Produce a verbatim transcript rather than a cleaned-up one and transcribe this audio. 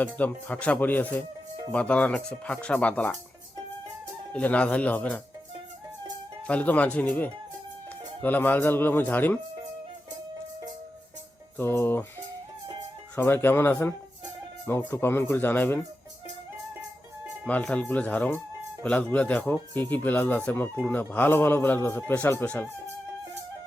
একদম ফাঁকসা পড়ি আছে, বাদলা নাকছে, ফাঁকসা বাদলা। এলে না ঝাড়লে হবে না, তাহলে তো মানসি নিবে। তাহলে মাল জালগুলো আমি ঝাড়িম। তো সবাই কেমন আছেন মোক একটু কমেন্ট করে জানাবেন। মাল টালগুলো ঝাড়ং, ব্লাউজগুলো দেখো কি কি ব্লাউজ আছে মোর পুরোনো, ভালো ভালো ব্লাউজ আছে, স্পেশাল স্পেশাল।